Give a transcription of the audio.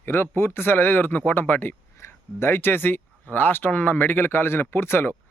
ఈరోజు పూర్తి స్థాయిలో అదే జరుగుతుంది కూటమి పార్టీ. దయచేసి రాష్ట్రంలో ఉన్న మెడికల్ కాలేజీని పూర్తి స్థాయిలో.